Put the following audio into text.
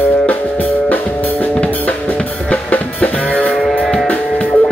(no speech)